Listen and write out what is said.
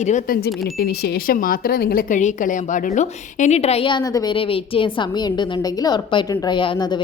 25 മിനിറ്റിന് ശേഷം മാത്രമേ നിങ്ങൾ കഴുകിക്കളയാൻ പാടുള്ളൂ. ഇനി ഡ്രൈ ആകുന്നത് വരെ വെയിറ്റ് ചെയ്യാൻ സമയമുണ്ടെന്നുണ്ടെങ്കിൽ ഉറപ്പായിട്ടും ഡ്രൈ ആകുന്നത്.